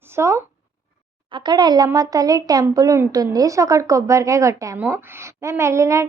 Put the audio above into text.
So అక్కడ ఎల్లమ్మ తల్లి temple ఉంటుంది. సో అక్కడ కొబ్బరికాయ కొట్టాము. మేము వెళ్ళిన.